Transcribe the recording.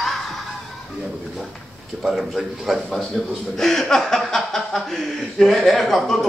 Πήγαινε από δίπλα και πάρε ένα μπλουζάκι που το είχα ετοιμάσει για να το δώσει μετά. Και έχω αυτό το.